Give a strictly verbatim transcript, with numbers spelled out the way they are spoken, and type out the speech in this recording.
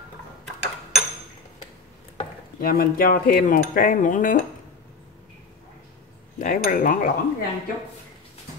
Và mình cho thêm một cái muỗng nước để mình lõng lõng ra một chút.